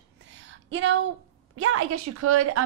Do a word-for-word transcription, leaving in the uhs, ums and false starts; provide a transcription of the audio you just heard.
You know, yeah, I guess you could. Um,